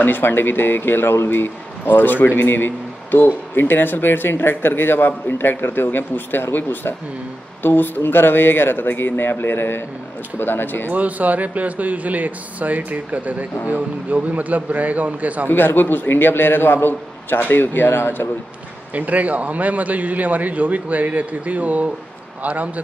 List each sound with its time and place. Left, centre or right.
0.0 s speech: left
2.2 s speech: left
10.9 s a man's voice: right
15.5 s speech: left
18.9 s a man's voice: right